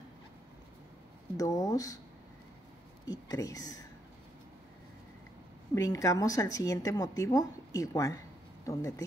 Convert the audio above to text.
2 y 3. Brincamos al siguiente motivo igual, donde